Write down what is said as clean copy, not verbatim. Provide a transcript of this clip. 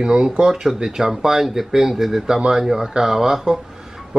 Un corcho de champán, depende del tamaño acá abajo.